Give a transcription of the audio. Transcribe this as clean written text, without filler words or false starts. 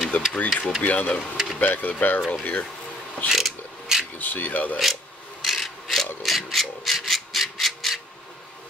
The breech will be on the back of the barrel here, so that you can see how that'll toggle your bolt.